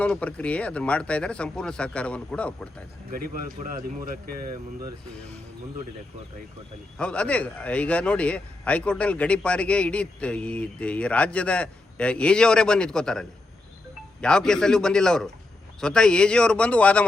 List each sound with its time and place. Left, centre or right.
0.0 s speech: centre
3.1 s speech: right
7.0 s speech: centre